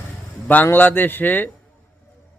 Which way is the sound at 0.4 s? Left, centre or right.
Left.